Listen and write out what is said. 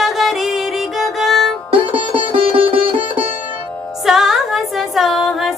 ಗ ರಿ ರಿ ಗ ಗ. ಸಾಹಸ ಸಾಹಸ.